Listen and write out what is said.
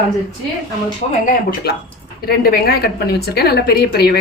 காஞ்சிருச்சு. நம்ம இப்போ வெங்காயம் போட்டுக்கலாம். 2 வெங்காயம் கட் பண்ணி வச்சிருக்கேன். நல்லா பெரிய பெரிய.